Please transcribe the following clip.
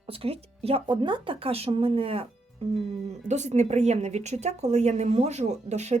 От скажіть, я одна така, що в мене досить неприємне відчуття, коли я не можу дошити.